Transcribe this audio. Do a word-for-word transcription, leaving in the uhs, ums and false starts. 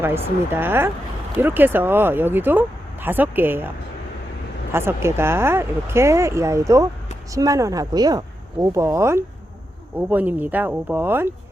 있습니다. 이렇게 해서 여기도 다섯 개예요. 다섯 개가 이렇게 이 아이도 십만 원 하고요. 오 번, 오 번입니다. 오 번.